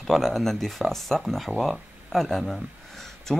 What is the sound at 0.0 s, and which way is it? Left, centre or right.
Speech, centre.